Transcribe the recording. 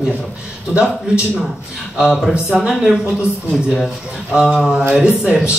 Метров. Туда включена профессиональная фотостудия, ресепшн.